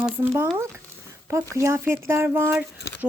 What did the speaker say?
Bak. Bak kıyafetler var.